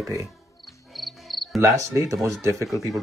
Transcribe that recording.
Pay. Lastly, the most difficult people